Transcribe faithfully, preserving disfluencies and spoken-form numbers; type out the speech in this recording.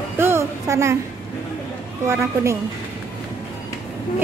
Tuh, sana. Warna kuning.